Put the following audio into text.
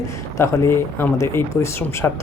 তাহলে আমাদের এই পরিশ্রম সার্থক।